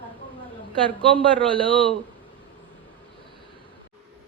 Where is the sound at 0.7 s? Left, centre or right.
Centre.